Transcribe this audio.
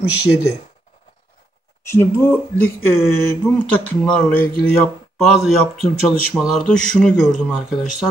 77. Şimdi bu takımlarla ilgili bazı yaptığım çalışmalarda şunu gördüm arkadaşlar.